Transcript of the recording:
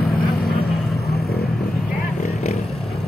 (no speech)